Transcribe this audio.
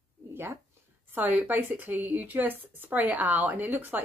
Yeah. So basically you just spray it out and it looks like